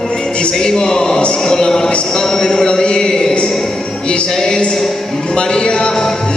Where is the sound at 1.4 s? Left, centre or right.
Left.